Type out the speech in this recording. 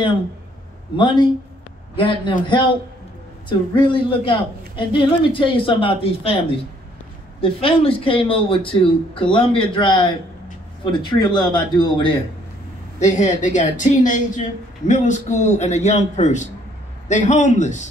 Them money, gotten them help to really look out. And then let me tell you something about these families. The families came over to Columbia Drive for the Tree of Love I do over there. They got a teenager, middle school, and a young person. They homeless.